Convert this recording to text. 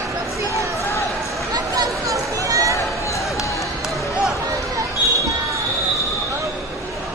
Let's go, Sophia!